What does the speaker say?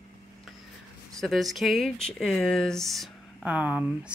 So this cage is